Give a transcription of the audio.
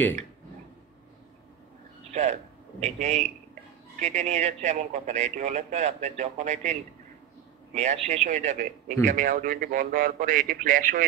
Sir, এটি কেটে নিয়ে যাচ্ছে এমন কথা না, এটি হলো স্যার আপনার যখন এটি মেয়াদ শেষ হয়ে যাবে, ইনকামিং আউটগোয়িংটি বন্ধ হওয়ার পরে এটি ফ্ল্যাশ হয়ে।